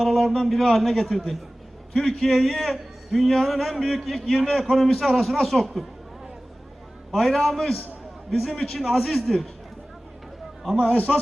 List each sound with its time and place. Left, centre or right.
0.0 s a man's voice: centre
7.1 s a man's voice: centre
8.5 s a man's voice: centre
10.8 s a man's voice: left